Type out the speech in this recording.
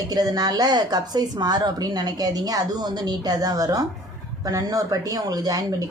வைக்கிறதுனால cup size மாறும் அப்படின்னு நினைக்காதீங்க, அதுவும் வந்து நீட்டாக தான் வரும். இப்போ நான் இன்னொரு பட்டியும் உங்களுக்கு ஜாயின் பண்ணி.